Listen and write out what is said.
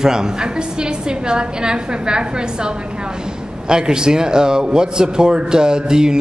From? I'm Christina Ciepielak, and I'm from Bradford and Sullivan County. Hi, Christina. What support do you